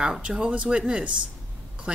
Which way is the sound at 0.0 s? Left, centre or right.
Centre.